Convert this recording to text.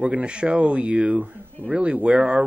We're going to show you really where our